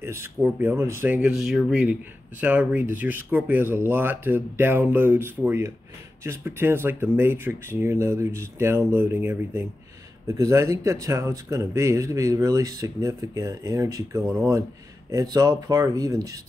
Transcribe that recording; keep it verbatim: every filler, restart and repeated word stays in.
Scorpio, I'm just saying this is your reading. That's how I read this. Your Scorpio has a lot to downloads for you. Just pretend it's like the Matrix and you know they're just downloading everything. Because I think that's how it's gonna be. There's gonna be really significant energy going on. And it's all part of even just